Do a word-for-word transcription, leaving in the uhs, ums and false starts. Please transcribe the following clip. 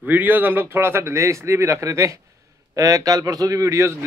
Videos हम लोग थोड़ा सा डिले इसलिए भी रख रहे थे, ए, कल परसों की वीडियोस।